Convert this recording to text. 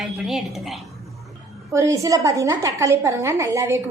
பண்ணி எடுத்துக்கிறேன். ஒரு விசில பார்த்தீங்கன்னா தக்காளி பாருங்கள் நல்லாவே.